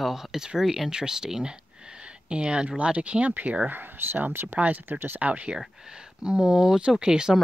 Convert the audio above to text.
It's very interesting. And we're allowed to camp here, so I'm surprised that they're just out here. Oh, it's okay. Some